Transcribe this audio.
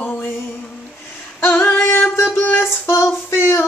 I am the blissful feeling.